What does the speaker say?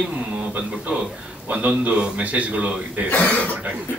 ಬಂದ್ಬಿಟ್ಟು ಒಂದೊಂದು ಮೆಸೇಜ್ಗಳು ಇದೆ.